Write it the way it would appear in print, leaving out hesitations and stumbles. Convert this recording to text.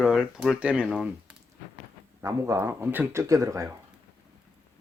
불을 떼면은 나무가 엄청 적게 들어가요.